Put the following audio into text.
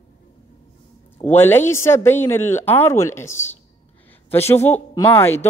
وليس بين ال R وال S. فشوفوا my.